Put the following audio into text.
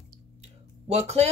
What Cleo